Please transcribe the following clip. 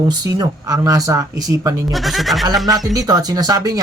Kung sino ang nasa isipan ninyo. Basta ang alam natin dito at sinasabi niya.